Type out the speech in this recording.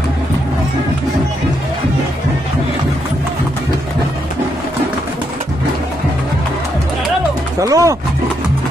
¡Salud!